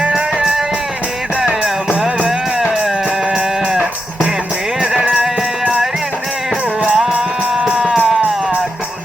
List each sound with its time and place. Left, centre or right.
1.4 s music: right
2.0 s music: centre
5.6 s music: right